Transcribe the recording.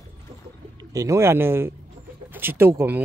Lwm hnub yog nws tsis tu kuv.